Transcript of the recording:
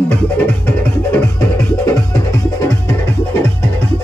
(no speech)